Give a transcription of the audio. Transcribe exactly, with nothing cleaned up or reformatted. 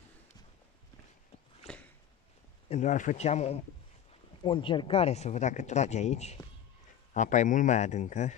Doar făceam o, o încercare să văd dacă trage aici. Apa e mult mai adâncă.